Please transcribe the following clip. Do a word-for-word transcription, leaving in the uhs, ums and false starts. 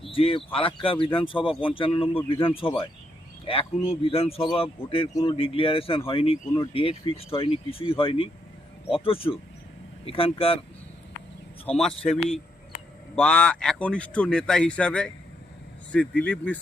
যে ফারাক্কা বিধানসভা, পঞ্চান্ন নম্বর বিধানসভায় এখনও বিধানসভা ভোটের কোনো ডিক্লারেশন হয়নি, কোনো ডেট ফিক্সড হয়নি, কিছুই হয়নি। অথচ এখানকার সমাজসেবী বা একনিষ্ঠ নেতা হিসাবে শ্রী দিলীপ মিশ্র।